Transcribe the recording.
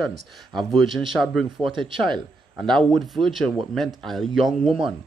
A virgin shall bring forth a child. And that word virgin what meant a young woman.